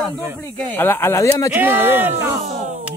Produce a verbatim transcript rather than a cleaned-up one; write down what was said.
A la, a la Diana Chilena.